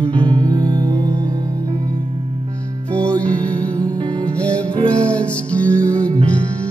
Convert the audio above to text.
Lord, for you have rescued me.